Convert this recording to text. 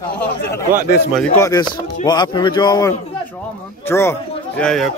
You got this, man. You got this. What happened with your one? Draw, man. Draw. Yeah.